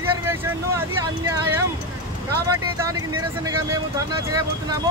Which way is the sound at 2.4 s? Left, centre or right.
Centre.